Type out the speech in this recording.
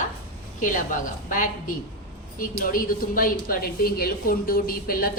ಕೆಳಭಾಗ, back deep. ಈಗ ನೋಡಿ, ಇದು ತುಂಬ ಇಂಪಾರ್ಟೆಂಟ್. ಹಿಂಗೆ ಎಳ್ಕೊಂಡು ಡೀಪ್ ಎಲ್ಲ.